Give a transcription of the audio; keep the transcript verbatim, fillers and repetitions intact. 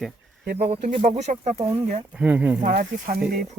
हे बघू, तुम्ही बघू शकता, पाहून घ्या. हम्म, हम्म, हम्म. झाडाची फांदी.